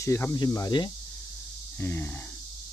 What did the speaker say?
30마리. 예.